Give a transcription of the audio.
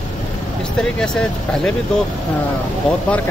इस तरीके से पहले भी बहुत बार।